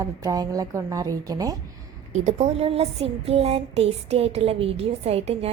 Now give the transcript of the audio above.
അഭിപ്രായങ്ങളൊക്കെ ഒന്ന് അറിയിക്കണേ. ഇതുപോലുള്ള simple and tasty ആയിട്ടുള്ള വീഡിയോസായിട്ട് ഞാൻ